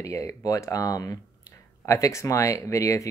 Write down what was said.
Video, but I fixed my video. If you